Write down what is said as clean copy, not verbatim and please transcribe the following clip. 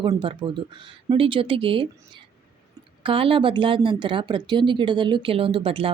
ತಗೊಂಡು ಬರ್ಬೋದು. ನೋಡಿ, ಜೊತೆಗೆ ಕಾಲ ಬದಲಾದ ನಂತರ ಪ್ರತಿಯೊಂದು ಗಿಡದಲ್ಲೂ ಕೆಲವೊಂದು ಬದಲಾವಣೆ.